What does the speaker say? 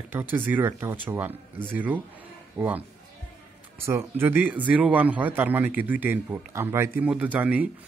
একটা হচ্ছে 0, একটা হচ্ছে 1, 0 1। সো যদি 0 1 হয় তার মানে কি দুইটা ইনপুট। আমরা ইতিমধ্যে জানি।